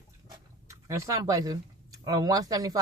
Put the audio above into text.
In some places, or $1.75.